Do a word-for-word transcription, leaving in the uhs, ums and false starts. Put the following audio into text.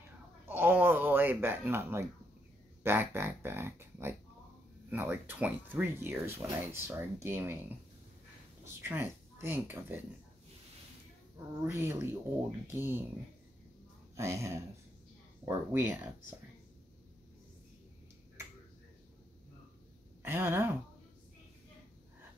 All the way back, not like back, back, back, like not like twenty-three years when I started gaming. Just trying to think of it. Really old game I have, or we have, sorry. I don't know.